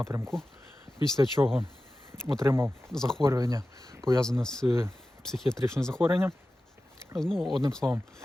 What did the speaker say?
Напрямку, після чого отримав захворювання, пов'язане з психіатричним захворюванням. Ну, одним словом,